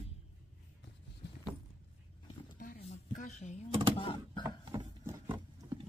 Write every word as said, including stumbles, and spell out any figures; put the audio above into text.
Para magkasya yung bag.